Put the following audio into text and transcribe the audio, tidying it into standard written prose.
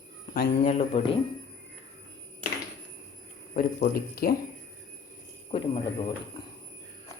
മഞ്ഞൾ പൊടി, ഒരു പൊടിക്ക് കുരുമുളക് പൊടി.